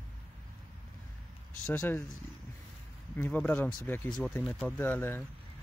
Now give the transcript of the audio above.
Szczerze nie wyobrażam sobie jakiejś złotej metody, ale.